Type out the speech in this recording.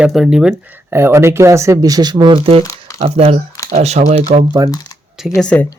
আপনারা নেবেন। অনেকে আছে বিশেষ মুহূর্তে আপনার সময় কম পান, ঠিক আছে।